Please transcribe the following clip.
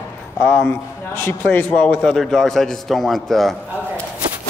She plays well with other dogs. I just don't want the. Okay.